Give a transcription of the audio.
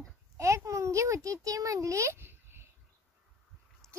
एक मुंगी होती, ती म्हणली.